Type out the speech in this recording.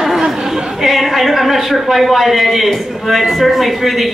And I'm not sure quite why that is, but certainly through the